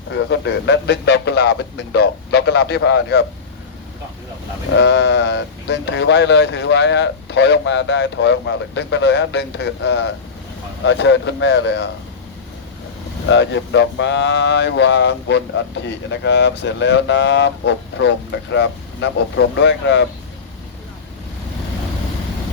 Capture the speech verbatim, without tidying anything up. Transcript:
เผื่อคนอื่นและดึงดอกกุหลาบไปหนึ่งดอก ดอกกุหลาบที่ผ่านครับ เอ่อดึงถือไว้เลยถือไว้ฮะถอยออกมาได้ถอยออกมาเลย ดึงไปเลยฮะดึงถือเอ่อ เอ่อเชิญคุณแม่เลยอ่ะ เอ่อหยิบดอกไม้วางบนอัฐินะครับ เสร็จแล้วน้ำอบพรมนะครับ น้ำอบพรมด้วยครับ